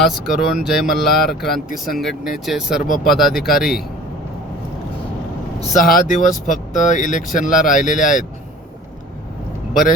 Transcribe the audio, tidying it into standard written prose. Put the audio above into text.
खास करून जय मल्हार क्रांती संघटनेचे सर्व पदाधिकारी 6 दिवस फक्त इलेक्शनला राहिलेले आहेत. बरेच.